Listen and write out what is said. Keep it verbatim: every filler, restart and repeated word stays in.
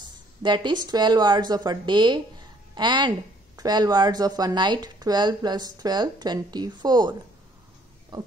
That is twelve hours of a day and twelve hours of a night, twelve plus twelve, twenty-four.